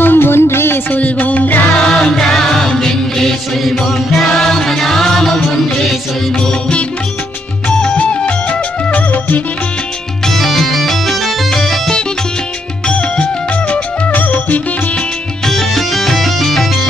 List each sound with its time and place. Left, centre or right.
0.0 s music: left
0.8 s music: left
1.8 s music: centre
7.6 s music: left
10.2 s music: centre
12.8 s music: left
15.4 s music: centre